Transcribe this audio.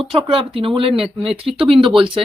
সমর্থকরা, তৃণমূলের নেতৃত্ববৃন্দ বলছেন।